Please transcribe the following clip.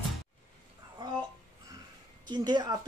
好，今天阿。